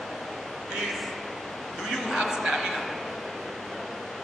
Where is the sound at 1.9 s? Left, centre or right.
Centre.